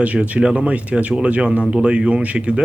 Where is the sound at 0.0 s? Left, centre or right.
Right.